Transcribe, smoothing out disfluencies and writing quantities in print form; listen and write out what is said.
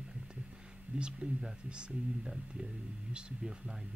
This place that is saying that there used to be a flag.